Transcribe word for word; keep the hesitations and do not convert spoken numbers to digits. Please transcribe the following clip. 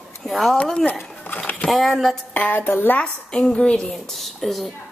All in there. And let's add the last ingredient. Is it?